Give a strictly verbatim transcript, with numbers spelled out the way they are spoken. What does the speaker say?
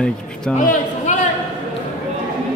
Mec, putain.